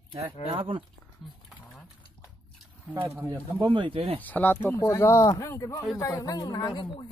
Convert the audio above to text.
Salad to po za.